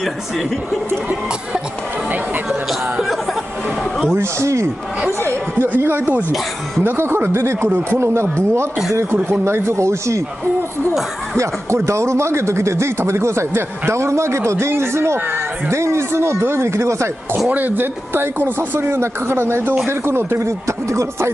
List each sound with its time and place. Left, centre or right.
4.1 s speech: right
5.2 s chatter: right
5.8 s speech: right
11.3 s speech: right
17.5 s speech: right